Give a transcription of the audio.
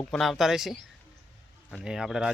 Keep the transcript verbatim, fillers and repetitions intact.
પણ આવતા રહેશે અને આપણે.